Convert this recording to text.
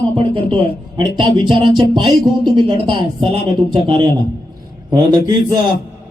आपण करतोय आणि त्या विचारांचे पायी होऊन तुम्ही लढताय. सलाम आहे तुमच्या कार्याला. नक्कीच.